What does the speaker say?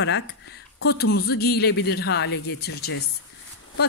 Kotumuzu giyilebilir hale getireceğiz.